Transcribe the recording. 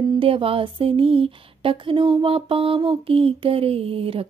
विंध्यवासिनी, टखनों व पाँवों की करे।